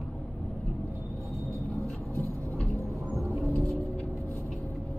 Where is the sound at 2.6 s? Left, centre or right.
Centre.